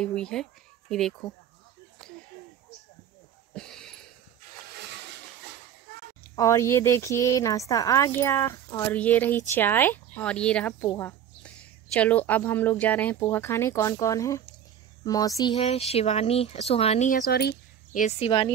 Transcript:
हुई है, ये देखो। और ये देखिए नाश्ता आ गया, और ये रही चाय, और ये रहा पोहा। चलो अब हम लोग जा रहे हैं पोहा खाने। कौन कौन है? मौसी है, शिवानी, सुहानी है, सॉरी ये शिवानी।